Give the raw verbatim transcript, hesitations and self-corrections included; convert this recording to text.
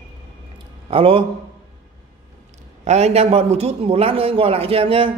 Alo. À, anh đang bận một chút, một lát nữa anh gọi lại cho em nhé.